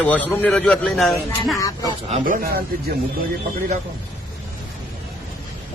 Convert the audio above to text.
વોશરૂમની રજૂઆત લઈને આવ્યો? તો સાંભળો ને શાંતિ, જે મુદ્દો છે એ પકડી રાખો.